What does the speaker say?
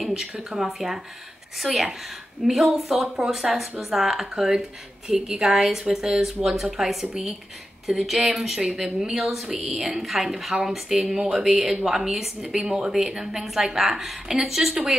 Inch could come off, yeah. So yeah, my whole thought process was that I could take you guys with us once or twice a week to the gym, show you the meals we eat and kind of how I'm staying motivated, what I'm using to be motivated and things like that. And it's just a way